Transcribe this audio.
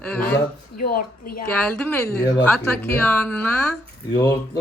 Evet. Uzat. Yoğurtlu ya. Geldi mi elin? Ye bakayım At bakayım ağzına. Yoğurtlu.